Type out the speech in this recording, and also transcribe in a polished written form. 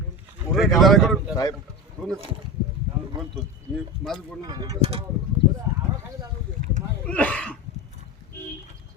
ठेकेदाराकडून साहेब, दोनच मिनिटं. मी बोलतो, मी माझं बोलणं झालं का साहेब?